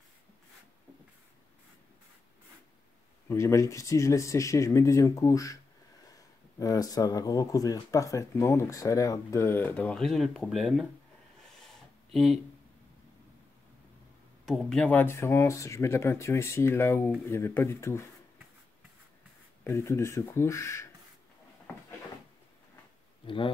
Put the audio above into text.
Donc j'imagine que si je laisse sécher, je mets une deuxième couche, ça va recouvrir parfaitement. Donc ça a l'air d'avoir résolu le problème. Et pour bien voir la différence, je mets de la peinture ici, là où il n'y avait pas du tout de sous-couche. Et là,